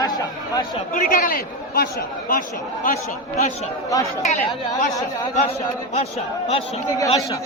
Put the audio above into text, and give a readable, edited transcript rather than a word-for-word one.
500 500 20 টাকা লেন। 500 500 500 500 500 500 500 500 500 500।